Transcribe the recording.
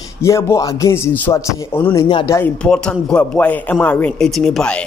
Yɛbɔ against Nsoatre, ɔno na nya that important goal ɛboa yɛ ɛma win ɛtumi baeɛ.